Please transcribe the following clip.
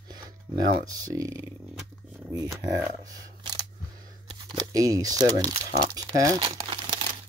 Now let's see. We have the 87 Topps pack.